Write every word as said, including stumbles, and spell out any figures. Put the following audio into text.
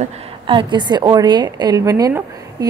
A que se ore el veneno y.